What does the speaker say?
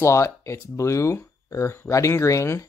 Slot, it's blue or red and green.